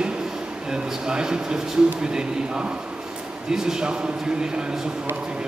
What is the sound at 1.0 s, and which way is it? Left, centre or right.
Speech, centre.